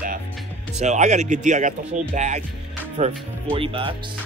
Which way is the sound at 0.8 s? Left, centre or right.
Right.